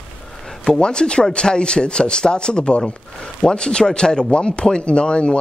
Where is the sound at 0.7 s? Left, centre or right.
Left.